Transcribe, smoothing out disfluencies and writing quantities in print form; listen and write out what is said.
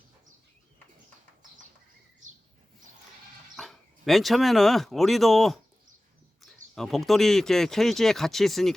맨 처음에는 오리도 복돌이 이렇게 케이지에 같이 있으니까.